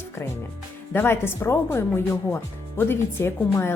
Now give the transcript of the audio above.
В кремі. Давайте спробуємо його. Подивіться, яку має